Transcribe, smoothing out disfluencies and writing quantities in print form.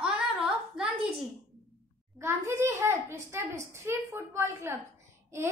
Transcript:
Honor of Gandhiji. Gandhiji helped establish three football clubs in